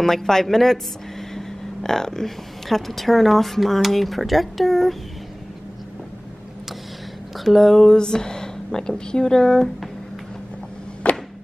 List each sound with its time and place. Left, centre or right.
0.0 s a woman's voice: centre
7.3 s speech: centre
7.9 s speech: centre
11.0 s a sound: left